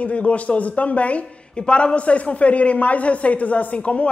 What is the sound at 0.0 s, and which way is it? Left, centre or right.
Speech, left.